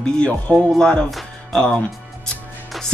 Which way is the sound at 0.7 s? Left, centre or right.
Centre.